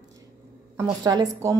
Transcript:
A mostrarles cómo.